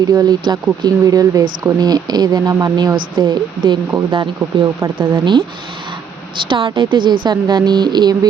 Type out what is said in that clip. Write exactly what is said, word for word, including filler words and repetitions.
వీడియోలు ఇట్లా కుకింగ్ వీడియోలు వేసుకొని ఏదైనా మనీ వస్తే దేనికో దానికి ఉపయోగపడుతుందని స్టార్ట్ అయితే చేశాను. కానీ ఏం.